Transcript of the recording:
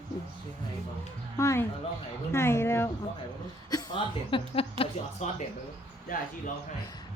สิให้บ่ ให้ ลองให้เบิ่ง ให้แล้ว ลองให้เบิ่งซอสเด็ดเราสิเอาซอสเด็ดเบิ่งย่าชีร้องไห้